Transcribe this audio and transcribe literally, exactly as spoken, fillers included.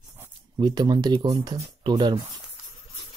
वित्त मंत्री कौन था? टोडरमल।